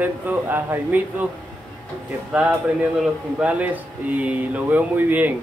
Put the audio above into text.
A Jaimito, que está aprendiendo los timbales y lo veo muy bien.